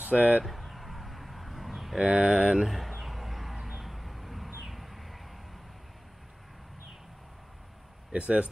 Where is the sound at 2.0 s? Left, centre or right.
Right.